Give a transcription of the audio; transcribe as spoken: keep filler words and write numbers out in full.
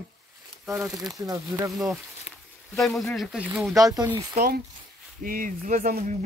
Stara taka jeszcze na drewno. Tutaj możliwe, że ktoś był daltonistą i złe zamówił.